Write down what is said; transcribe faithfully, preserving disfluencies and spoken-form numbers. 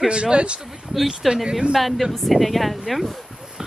İlk dönemim. Ben de bu sene geldim.